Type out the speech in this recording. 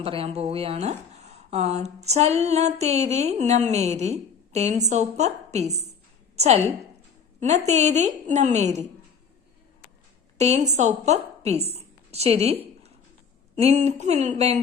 പറയാൻ പോവുകയാണ്. ചൽ ന തേരി ന മേരി ടേം സൗ പർ പീസ്. ചൽ ന തേരി ന മേരി ടേം സൗ പർ പീസ്. ശരി, നിനക്ക് വേണ്ട.